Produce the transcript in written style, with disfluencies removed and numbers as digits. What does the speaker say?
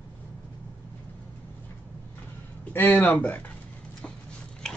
And I'm back.